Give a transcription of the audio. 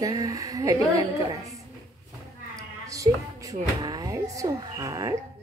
Dengan keras. She try so hard.